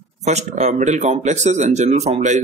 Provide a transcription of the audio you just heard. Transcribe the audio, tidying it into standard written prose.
First, metal complexes and general formula is